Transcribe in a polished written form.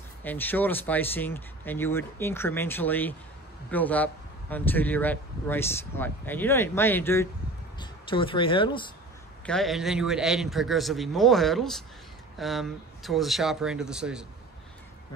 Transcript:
and shorter spacing, and you would incrementally build up until you're at race height. And you don't may do 2 or 3 hurdles, okay, and then you would add in progressively more hurdles towards the sharper end of the season.